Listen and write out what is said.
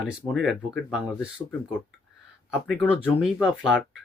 Anis Monir, advocate, Bangladesh supreme court. আপনি কোনো জমি বা ফ্ল্যাট